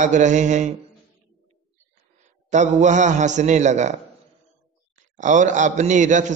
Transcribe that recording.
रहे हैं। तब वह हंसने लगा और अपनी रथ।